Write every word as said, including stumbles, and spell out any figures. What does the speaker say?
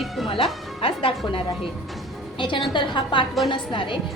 तुम्हाला आज दाखवणार आहे. याच्यानंतर हा पार्ट वन असणार आहे.